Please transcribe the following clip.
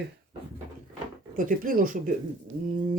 Потепліло, щоб.